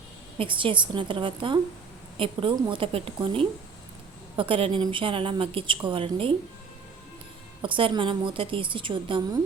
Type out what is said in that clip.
Mix చేసుకున్న తర్వాత ఇప్పుడు మూత పెట్టుకొని ఒక 2 నిమిషాలు అలా మగ్గించుకోవాలండి. ఒకసారి మనం మూత తీసి చూద్దాము.